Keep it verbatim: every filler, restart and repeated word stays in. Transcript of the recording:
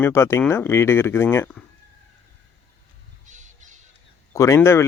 பார்த்தீங்கன்னா வீடு இருக்குதுங்க. குறைந்த விலை.